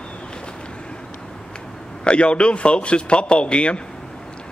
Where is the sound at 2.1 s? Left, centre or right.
Left.